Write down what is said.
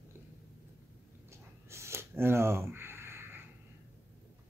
And